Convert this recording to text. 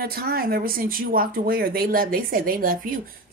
Time ever since you walked away or they left. They said they left you.